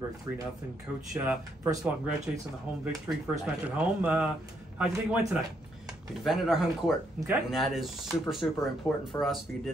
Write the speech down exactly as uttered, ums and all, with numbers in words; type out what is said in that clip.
Three nothing. Coach, uh, first of all, congratulations on the home victory, first match Thank you. at home. Uh, how do you think it went tonight? We defended our home court. Okay. And that is super, super important for us. We did.